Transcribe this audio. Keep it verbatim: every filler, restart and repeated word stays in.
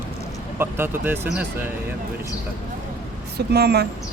Па- Тато Д С Н С, а я вирішив так. Суп мама.